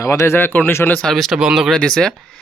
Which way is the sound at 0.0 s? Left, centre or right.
Left.